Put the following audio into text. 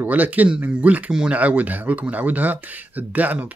ولكن نقول لكم ونعاودها، نقول لكم ونعاودها، الدعم.